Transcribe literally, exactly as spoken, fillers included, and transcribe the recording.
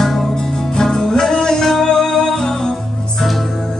Oh, hey, oh.